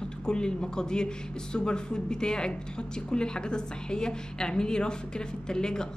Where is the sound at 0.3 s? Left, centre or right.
Left.